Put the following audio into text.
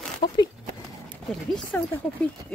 Hoppie. Terve sauta, Hopi.